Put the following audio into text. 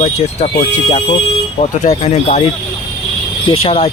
চেষ্টা করছি। দেখো কতটা এখানে গাড়ির প্রেশার আছে।